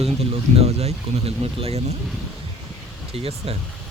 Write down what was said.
পর্যন্ত লোক নেওয়া যায়, কোনো হেলমেট লাগে না, ঠিক আছে।